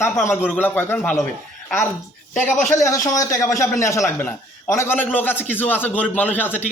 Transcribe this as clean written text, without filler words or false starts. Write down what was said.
তারপর আমার গরুগুলো ক্রয় করেন, ভালো হবে। আর টাকা পয়সা নিয়ে আসার সময় টাকা পয়সা আপনি নিয়ে আসা লাগবে না। অনেক অনেক লোক আছে, কিছু আছে গরিব মানুষ আছে, ঠিক।